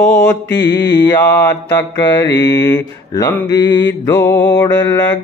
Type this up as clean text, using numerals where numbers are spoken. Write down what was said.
मोतिया तक री लंबी दौड़।